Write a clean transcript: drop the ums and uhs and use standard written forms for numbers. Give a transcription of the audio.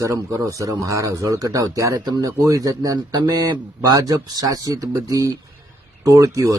શરમ કરો, શરમ હારા જળ કઢાવ. ત્યારે તમને કોઈ જાતના, તમે ભાજપ શાસિત બધી ટોળકીઓ.